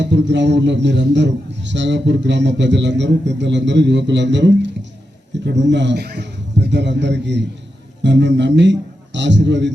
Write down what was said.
గ్రామంలో మీరందరూ, షాగాపూర్ గ్రామ ప్రజలందరూ, పెద్దలందరూ, యువకులందరూ, ఇక్కడున్న పెద్దలందరికీ నన్ను నమ్మి ఆశీర్వదించి.